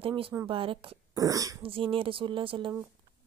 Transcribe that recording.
इस मुबारक ज़ीने रसूलुल्लाह सल्लम।